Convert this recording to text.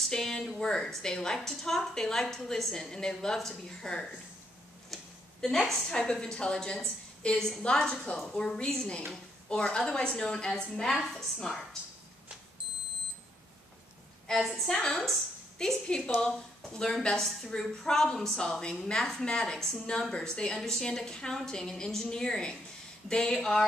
Understand words. They like to talk, they like to listen, and they love to be heard. The next type of intelligence is logical or reasoning, or otherwise known as MathSmart. As it sounds, these people learn best through problem solving, mathematics, numbers. They understand accounting and engineering. They are